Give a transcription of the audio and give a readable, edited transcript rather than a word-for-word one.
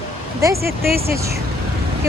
10 тисяч.